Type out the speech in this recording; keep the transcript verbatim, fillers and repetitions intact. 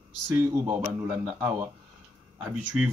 C oyo baobanda olanda awa, habituez.